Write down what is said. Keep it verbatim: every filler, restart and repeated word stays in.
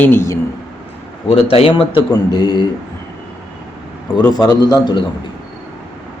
ஐனியின் ஒரு தயமத்தை கொண்டு ஒரு ஃபரது தான் தொழுக முடியும்.